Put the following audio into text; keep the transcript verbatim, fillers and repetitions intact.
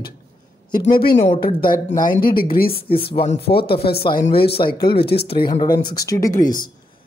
It may be noted that ninety degrees is one-fourth of a sine wave cycle, which is three hundred sixty degrees.